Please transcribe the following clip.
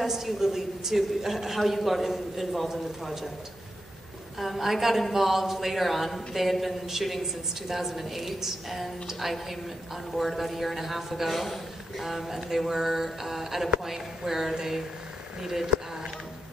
Asked you, Lily, to how you got involved in the project. I got involved later on. They had been shooting since 2008, and I came on board about a year and a half ago. And they were at a point where they needed